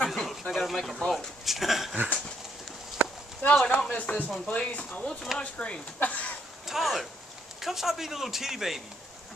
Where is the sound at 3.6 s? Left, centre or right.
Centre.